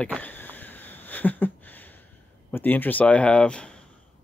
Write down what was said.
Like, with the interest I have.